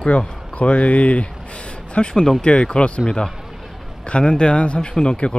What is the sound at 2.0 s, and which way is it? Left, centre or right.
Speech, left.